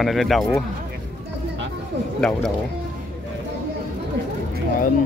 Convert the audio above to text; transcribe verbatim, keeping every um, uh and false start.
Này là đậu. Đậu đậu.